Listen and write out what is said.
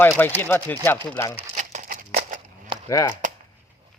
ค่อยคิดว่าถือแคบทุกหลัง เด้อ